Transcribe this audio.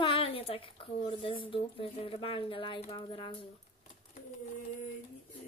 Normalnie tak, kurde, z dupy, normalnie live'a od razu.